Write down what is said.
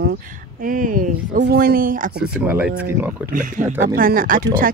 Eh, uone ako Sisi ma light skin wako tu, lakini hata mimi niko Hapana, hatutaki.